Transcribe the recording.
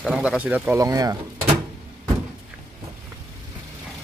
Sekarang kita kasih lihat kolongnya.